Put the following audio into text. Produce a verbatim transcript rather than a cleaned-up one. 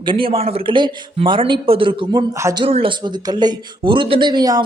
கண்ணியமானவர்களே, மரணிப்பதற்கு முன் ஹஜருல் அஸ்வத் கல்லை ஒரு தடவையாவது.